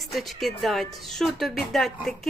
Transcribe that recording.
Кісточки дать. Що тобі дать таке?